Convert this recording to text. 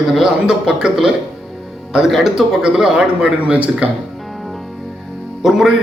அந்த பக்கத்தில், அதுக்கு அடுத்த பக்கத்தில் ஆடு மாடு மேய்ச்சிருக்காங்க. ஒரு முறை